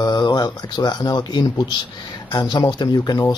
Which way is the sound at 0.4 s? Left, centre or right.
Left.